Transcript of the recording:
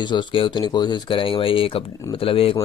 हो सके उतनी कोशिश करेंगे भाई, एक मतलब एक।